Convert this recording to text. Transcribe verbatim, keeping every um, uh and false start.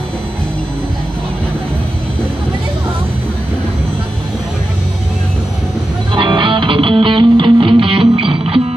(no speech)